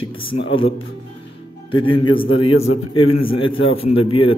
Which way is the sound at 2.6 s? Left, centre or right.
Left.